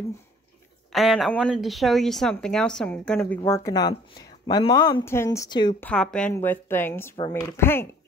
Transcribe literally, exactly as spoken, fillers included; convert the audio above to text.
And I wanted to show you something else I'm gonna be working on. My mom tends to pop in with things for me to paint.